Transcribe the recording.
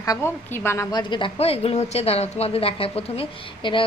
দেখাবো কি বানাবো আজকে। দেখো এগুলো হচ্ছে, দাঁড়াও তোমাদের দেখায়। প্রথমে এটা।